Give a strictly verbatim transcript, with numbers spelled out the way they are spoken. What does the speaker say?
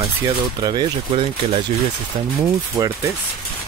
Demasiado otra vez. Recuerden que las lluvias están muy fuertes.